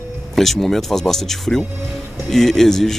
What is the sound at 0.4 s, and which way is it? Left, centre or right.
Speech, centre.